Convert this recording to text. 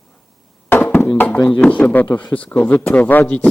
Więc będzie trzeba to wszystko wyprowadzić.